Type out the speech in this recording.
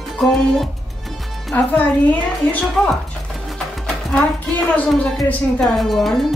Com a farinha e o chocolate. Aqui nós vamos acrescentar o óleo.